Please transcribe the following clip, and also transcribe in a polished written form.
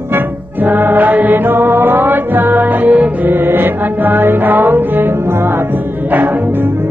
ใจ น้อยใจ เหตุอันใดน้องจึงมาเปลี่ยน